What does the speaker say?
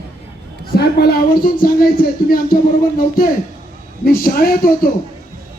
साहेब, मला आवर्जून सांगायचंय, तुम्ही आमच्या बरोबर नव्हते, मी शाळेत होतो.